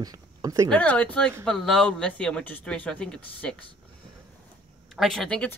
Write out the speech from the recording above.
I'm thinking. No, it's like below lithium, which is 3, so I think it's 6. Actually, I think it's.